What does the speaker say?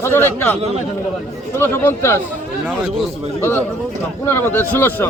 1650, 15 মধ্যে 1600।